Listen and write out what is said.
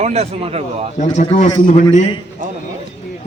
చాలా చక్కగా వస్తుంది బండి.